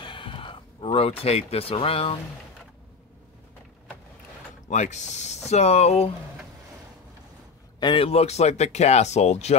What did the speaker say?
Rotate this around like so. And it looks like the castle.